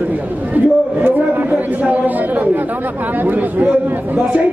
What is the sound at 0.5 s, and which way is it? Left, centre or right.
A man's voice, right.